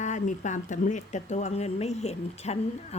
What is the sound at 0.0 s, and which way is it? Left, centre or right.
A woman's voice, left.